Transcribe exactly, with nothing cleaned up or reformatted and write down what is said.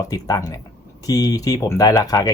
ติดตั้งเนี่ยที่ที่ผมได้ราคาใ